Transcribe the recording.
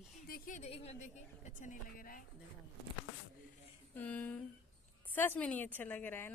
देखिए एक मिनट देखिए, अच्छा नहीं लग रहा है। सच में नहीं अच्छा लग रहा है ना।